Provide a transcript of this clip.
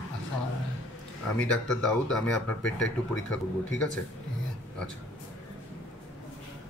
আমি ডাক্তার দাউদ, আমি আপনার পেটটা একটু পরীক্ষা করব, ঠিক আছে? আচ্ছা।